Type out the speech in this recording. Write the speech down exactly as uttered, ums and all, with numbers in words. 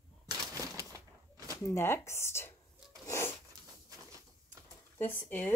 Next, this is